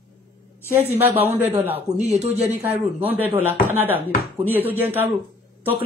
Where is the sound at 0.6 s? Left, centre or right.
Centre.